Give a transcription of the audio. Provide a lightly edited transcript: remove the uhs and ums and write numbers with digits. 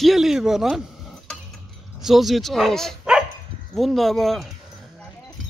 Tierliebe, ne? So sieht's aus. Wunderbar.